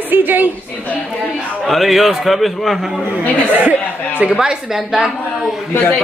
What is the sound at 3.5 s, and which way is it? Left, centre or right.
Speech, right.